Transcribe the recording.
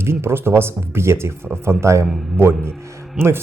Він просто вас вб'є, цей Фантайм Бонні. Ну і